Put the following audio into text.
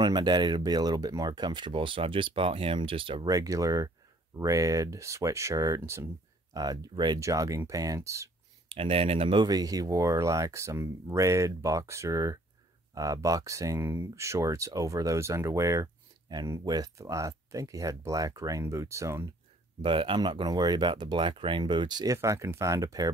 Wanted my daddy to be a little bit more comfortable, so I've just bought him just a regular red sweatshirt and some red jogging pants. And then in the movie, he wore like some red boxing shorts over those underwear, and with, I think he had black rain boots on. But I'm not going to worry about the black rain boots. If I can find a pair.